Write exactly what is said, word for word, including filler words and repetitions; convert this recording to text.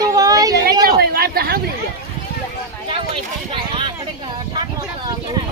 વાર્તા સાંભળી.